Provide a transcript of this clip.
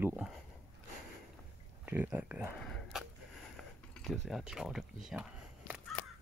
路，这个就是要调整一下。